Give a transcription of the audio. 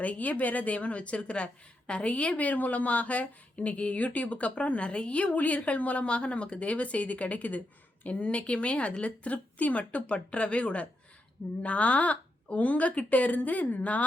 நிறைய பேரை தேவன் வச்சிருக்கிறார். நிறைய பேர் மூலமாக இன்னைக்கு யூடியூபுக்கு அப்புறம் நிறைய ஊழியர்கள் மூலமாக நமக்கு தேவ செய்தி கிடைக்குது. என்னைக்குமே அதுல திருப்தி மட்டும் பற்றவே கூடாது. நான் உங்ககிட்ட இருந்து நான்